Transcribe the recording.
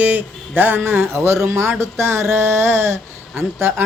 ದಾನ ಅವರು ಮಾಡುತ್ತಾರ ಅಂತ.